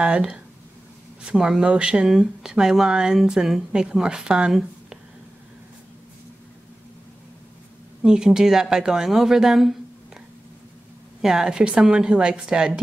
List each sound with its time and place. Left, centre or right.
0.0 s speech: centre
8.0 s speech: centre
11.1 s speech: centre